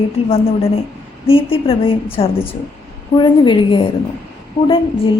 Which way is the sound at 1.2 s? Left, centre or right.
Left.